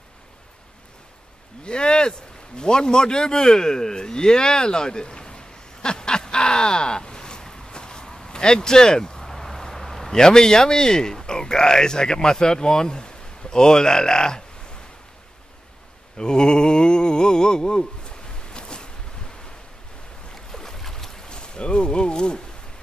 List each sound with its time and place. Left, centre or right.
1.6 s a sound: left
9.2 s speech: centre
16.2 s mantra: left
20.5 s boat: centre
21.3 s speech: left